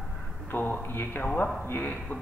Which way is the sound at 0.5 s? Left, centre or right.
Left.